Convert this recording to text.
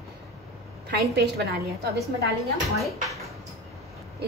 Fine paste बना लिया। तो अब इसमें डालेंगे हम ऑयल।